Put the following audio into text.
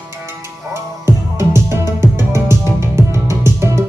(no speech)